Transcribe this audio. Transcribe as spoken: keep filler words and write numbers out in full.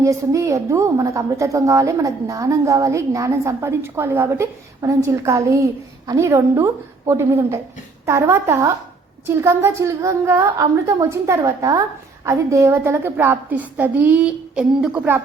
చేస్తుంది, వద్దు, మనకు అమృతత్వం కావాలి, మనకు జ్ఞానం కావాలి, జ్ఞానం సంపాదించుకోవాలి కాబట్టి మనం చిలకాలి అని రెండు పోటీ మీద ఉంటాయి. తర్వాత చిలకంగా చిలకంగా అమృతం వచ్చిన తర్వాత అది దేవతలకు ప్రాప్తిస్తుంది. ఎందుకు ప్రాప్తి?